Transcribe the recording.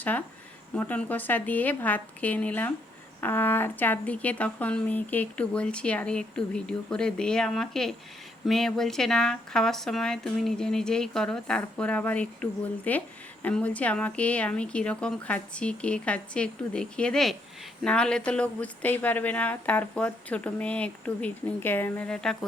Mutton কষা দিয়ে ভাত খেয়ে নিলাম। আর চারদিকে তখন মেয়েকে একটু বলছি, আরে একটু ভিডিও করে দে আমাকে। মেয়ে বলছে, না, খাওয়ার সময় তুমি নিজে নিজেই করো। তারপর আবার একটু বলতে আমি বলছি, আমাকে আমি কীরকম খাচ্ছি, কে খাচ্ছে একটু দেখিয়ে দে, না হলে তো লোক বুঝতেই পারবে না। তারপর ছোটো মেয়ে একটু ক্যামেরাটা।